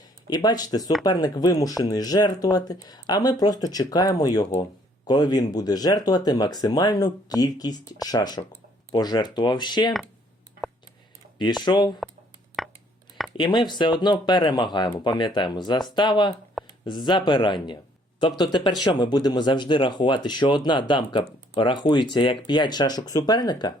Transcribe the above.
І бачите, суперник вимушений жертвувати, а ми просто чекаємо його, коли він буде жертвувати максимальну кількість шашок. Пожертвував ще, пішов. І ми все одно перемагаємо. Пам'ятаємо, застава, запирання. Тобто тепер що, ми будемо завжди рахувати, що одна дамка рахується як 5 шашок суперника?